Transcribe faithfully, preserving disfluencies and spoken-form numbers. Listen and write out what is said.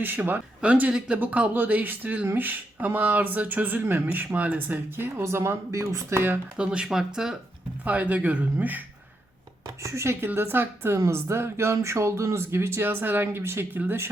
Girişi var. Öncelikle bu kablo değiştirilmiş ama arıza çözülmemiş maalesef ki. O zaman bir ustaya danışmakta fayda görülmüş. Şu şekilde taktığımızda görmüş olduğunuz gibi cihaz herhangi bir şekilde.